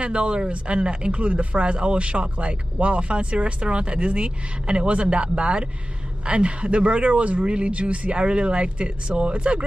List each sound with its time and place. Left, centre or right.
0.0 s speech: right